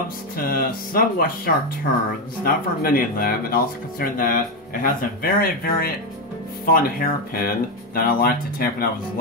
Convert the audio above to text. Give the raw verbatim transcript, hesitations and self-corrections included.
To somewhat sharp turns, not for many of them, and also considering that it has a very, very fun hairpin that I like to take when I was little.